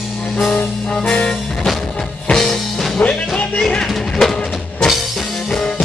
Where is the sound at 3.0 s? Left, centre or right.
Left.